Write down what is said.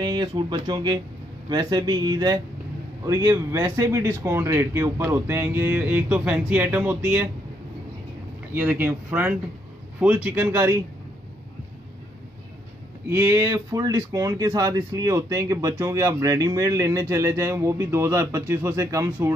ये सूट बच्चों के, वैसे भी ईद है और ये वैसे भी डिस्काउंट रेट के ऊपर होते हैं। ये एक तो फैंसी आइटम होती है, ये देखें फ्रंट फुल चिकनकारी, ये फुल डिस्काउंट के साथ इसलिए होते हैं कि बच्चों के आप रेडीमेड लेने चले जाएं वो भी 2000-2500 से कम सूट।